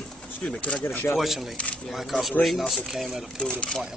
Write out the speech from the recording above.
Excuse me, could I get a shot? Unfortunately, my incarceration also came at a pivotal point in